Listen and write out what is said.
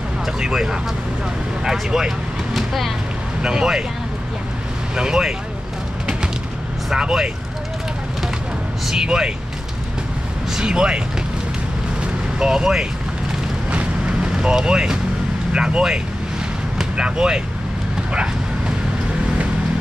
十几尾哈？来一尾。对啊。两尾。两尾。三尾。四尾。四尾。五尾。五尾。六尾。六尾。过来。